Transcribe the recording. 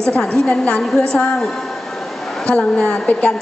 สถานที่นั้นๆ เพื่อสร้าง พลังงานเป็นการ